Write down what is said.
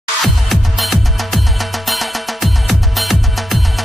(no speech)